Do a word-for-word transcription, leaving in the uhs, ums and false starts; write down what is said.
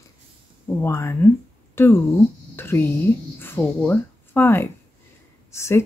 One, two, three, four, five, six.